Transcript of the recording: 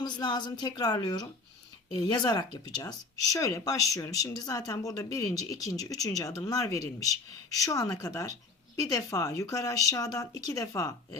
Lazım. Tekrarlıyorum. Yazarak yapacağız. Şöyle başlıyorum. Şimdi zaten burada birinci, ikinci, üçüncü adımlar verilmiş. Şu ana kadar bir defa yukarı aşağıdan, iki defa.